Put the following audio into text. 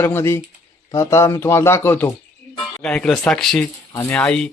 मध्ये. तर आता मी तुम्हाला दाखवतो. काय इकडं साक्षी आणि आई.